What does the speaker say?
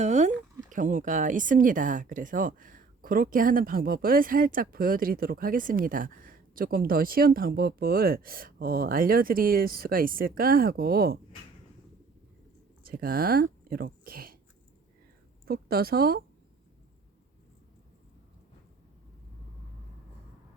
경우가 있습니다. 그래서 그렇게 하는 방법을 살짝 보여드리도록 하겠습니다. 조금 더 쉬운 방법을 알려드릴 수가 있을까 하고 제가 이렇게 푹 떠서.